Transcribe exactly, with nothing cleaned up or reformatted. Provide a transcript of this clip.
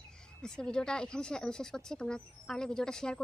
আজকে ভিডিওটা এখানে শেষ করছি। তোমরা পারলে ভিডিওটা শেয়ার।